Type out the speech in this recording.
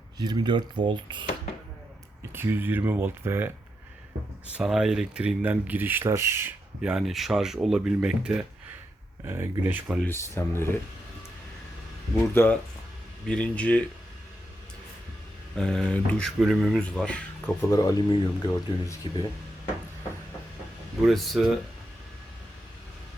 24 volt, 220 volt ve sanayi elektriğinden girişler, yani şarj olabilmekte güneş paneli sistemleri. Burada birinci duş bölümümüz var. Kapıları alüminyum gördüğünüz gibi. Burası.